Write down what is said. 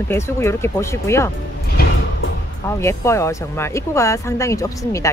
배수구 이렇게 보시고요. 예뻐요 정말. 입구가 상당히 좁습니다.